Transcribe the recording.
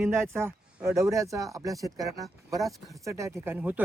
निंदायचा, डवऱ्याचा आपल्या शेतकऱ्यांना बराच खर्च त्या ठिकाणी होतोय.